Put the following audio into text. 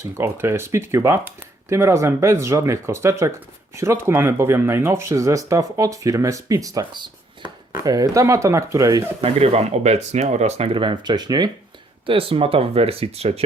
Od Speedcube'a, tym razem bez żadnych kosteczek. W środku mamy bowiem najnowszy zestaw od firmy Speedstacks. Ta mata, na której nagrywam obecnie oraz nagrywałem wcześniej, to jest mata w wersji trzeciej.